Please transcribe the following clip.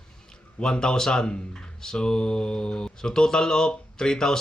1,000. So total of 3,000.